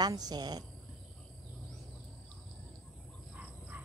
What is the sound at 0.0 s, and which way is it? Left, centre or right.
Speech, right.